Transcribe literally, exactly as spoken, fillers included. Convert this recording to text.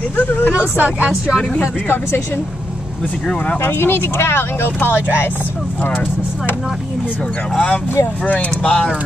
It doesn't really I know suck. Ask Johnny. We had this conversation. Unless he grew one out. Now you need to get out and go apologize. All right. This is like not being here. Let's go, Cowboys. I'm yeah. Bringing by.